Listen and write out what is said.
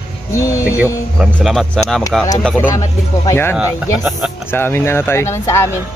Yay. Thank you. Maraming salamat. Sana makapunta ko doon. Salamat din po kayo. Yan. Yes. Sa amin na tayo. Naman sa amin.